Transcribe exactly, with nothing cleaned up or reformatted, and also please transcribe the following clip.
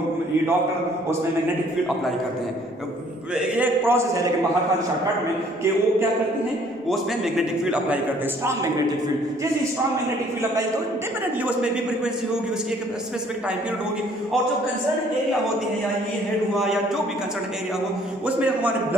ये डॉक्टर उसमें magnetic field apply करते हैं। ये एक प्रोसेस है, लेकिन बाहर का शॉर्टकट में कि वो क्या करते हैं, वो उसमें magnetic field apply करते हैं, strong magnetic field. जैसे strong magnetic field apply तो डेफिनेटली उसमें भी फ्रीक्वेंसी होगी, उसकी एक specific time period होगी, और जो कंसर्न एरिया होती है या ये हेड हुआ या जो भी कंसर्न एरिया हो, उसमें हमारे।